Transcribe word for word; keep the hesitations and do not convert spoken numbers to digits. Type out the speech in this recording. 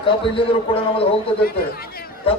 ಕಬ್ಬು ಇಲ್ಲಿದ್ರು ಕೂಡ ನಮ್ಮದು ಹೋಗ್ತೈತೆ.